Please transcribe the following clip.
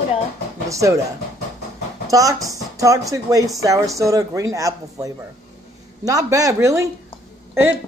The soda. Toxic Waste Sour Soda, green apple flavor. Not bad, really. It.